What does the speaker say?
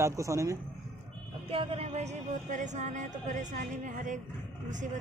रात को सोने में? अब क्या करें भाई जी, बहुत परेशान है, तो परेशानी में हर एक मुसीबत।